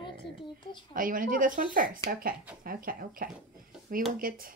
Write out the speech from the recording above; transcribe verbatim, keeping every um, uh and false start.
Oh, you wanna do this one first? Okay, okay, okay. We will get